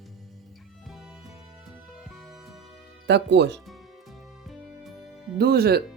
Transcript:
Також дуже